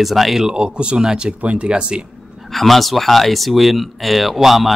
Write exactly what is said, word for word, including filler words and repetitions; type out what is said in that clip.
Israa'iil oo ku sugnaa checkpointigaasi. Xamaas waxa ay si weyn u amaan.